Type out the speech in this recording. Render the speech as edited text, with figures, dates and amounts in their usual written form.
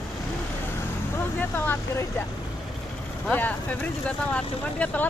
Maksudnya telat gereja. Hah? Ya, Febri juga telat, cuman dia telat.